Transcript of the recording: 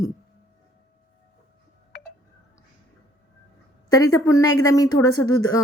तर इथं पुन्हा एकदा मी थोडंसं दूध.